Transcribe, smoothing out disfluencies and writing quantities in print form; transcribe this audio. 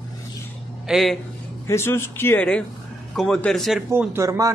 Jesús quiere, como tercer punto, hermano,